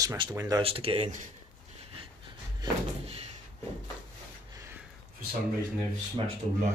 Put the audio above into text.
Smash the windows to get in. For some reason they've smashed all like.